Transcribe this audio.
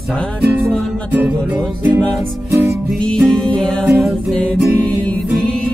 Sana su alma todos los demás días de mi vida.